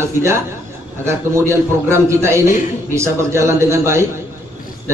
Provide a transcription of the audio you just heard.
Alfida, agar kemudian program kita ini bisa berjalan dengan baik.